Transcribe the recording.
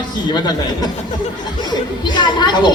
ขี่มาจากไหน พี่การท่า ครับผม